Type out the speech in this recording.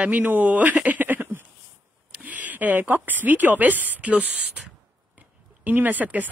Minu kaks videovestlust, inimesed, kes